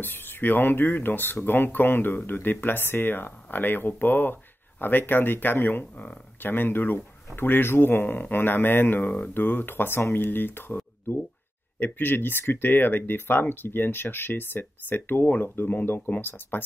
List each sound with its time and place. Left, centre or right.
0.0 s speech: left